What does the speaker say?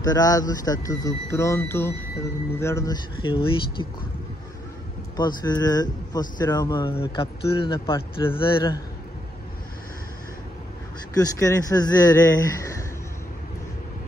Preparado, está tudo pronto, está tudo moderno, realístico. Posso ter uma captura na parte traseira. O que eles querem fazer é